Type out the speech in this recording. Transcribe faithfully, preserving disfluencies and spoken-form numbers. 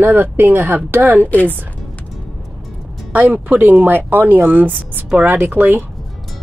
Another thing I have done is I'm putting my onions sporadically.